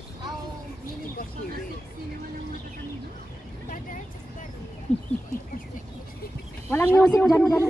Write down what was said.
Walang music dyan.